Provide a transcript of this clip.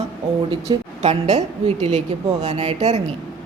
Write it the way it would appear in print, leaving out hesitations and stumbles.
ഓടിച്ച് കണ്ട് വീട്ടിലേക്ക് പോകാനായിട്ട് ഇറങ്ങി.